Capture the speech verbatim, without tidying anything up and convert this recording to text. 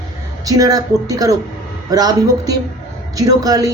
চীনারা কর্তৃকারক রা বিভক্তি, চিরকালই।